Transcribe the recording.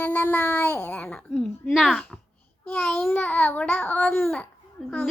നാ. ഇനി അതിന്റെ അവിടെ ഒന്ന്.